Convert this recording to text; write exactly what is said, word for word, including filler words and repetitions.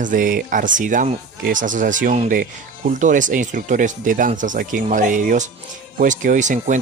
De Arcidam, que es Asociación de Cultores e Instructores de Danzas aquí en Madre de Dios, pues que hoy se encuentra.